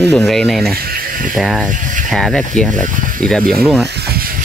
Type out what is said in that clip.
Đường ray này này, người ta thả ra kia là đi ra biển luôn á.